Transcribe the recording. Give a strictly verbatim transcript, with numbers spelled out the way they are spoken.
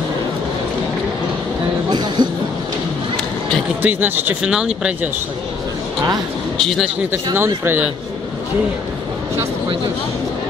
Блядь, никто из наших что, финал не пройдет, что ли? А? Че из наших никто финал не пройдет? Сейчас ты пойдешь.